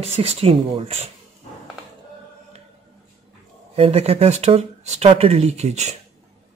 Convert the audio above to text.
16 volts, and the capacitor started leakage.